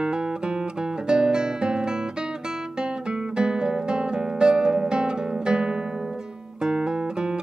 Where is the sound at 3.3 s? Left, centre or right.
Centre.